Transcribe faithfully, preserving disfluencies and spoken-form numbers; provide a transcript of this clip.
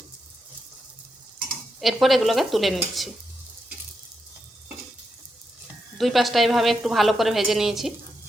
এরপর এগুলোকে তুলে নিচ্ছি। দুই পাশটা এভাবে একটু ভালো করে ভেজে নিয়েছি।